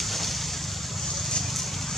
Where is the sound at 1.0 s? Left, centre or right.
Centre.